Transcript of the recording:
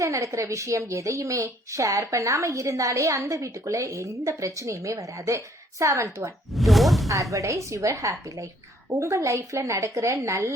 நடக்கிற விஷயம் எதையுமே ஷேர் பண்ணாம இருந்தாலே அந்த வீட்டுக்குள்ள எந்த பிரச்சனையுமே வராது. Seventh one, don't advertise your happy life. உங்க லைஃப்ல நடக்கிற நல்ல